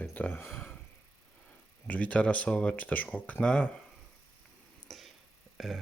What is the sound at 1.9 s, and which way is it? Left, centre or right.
Speech, centre.